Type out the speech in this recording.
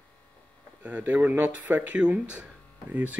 They were not vacuumed. You see.